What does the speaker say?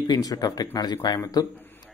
Institute of Technology, Coimbatore.